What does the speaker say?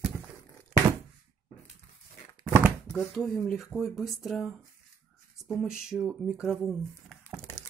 Готовим легко и быстро с помощью микроволн.